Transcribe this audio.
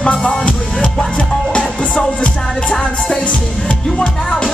My laundry, watching old episodes of Shining Time Station. You are now.